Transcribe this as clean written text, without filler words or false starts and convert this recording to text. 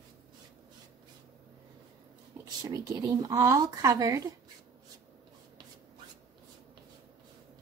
Make sure we get him all covered.